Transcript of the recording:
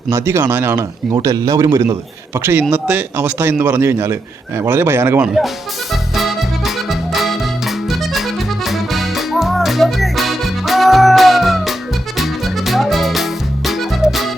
നദി കാണാനാണ് ഇങ്ങോട്ട് എല്ലാവരും വരുന്നത്. പക്ഷേ ഇന്നത്തെ അവസ്ഥ എന്ന് പറഞ്ഞു കഴിഞ്ഞാൽ വളരെ ഭയാനകമാണ്.